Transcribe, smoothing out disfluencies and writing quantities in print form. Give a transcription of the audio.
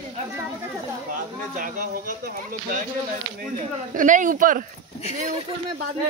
बाद में जागा होगा तो हम लोग जाएंगे, नहीं तो नहीं जाएंगे। नहीं, ऊपर। नहीं, ऊपर में बाद में।